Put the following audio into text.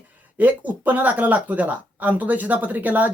एक उत्पन्न दाखला लागतो त्याला अंत्योदय शिधापत्रिकेला.